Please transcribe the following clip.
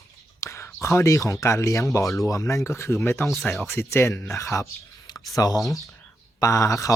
ข้อดีของการเลี้ยงบ่อรวมนั่นก็คือไม่ต้องใส่ออกซิเจนนะครับ 2. ปลาเขา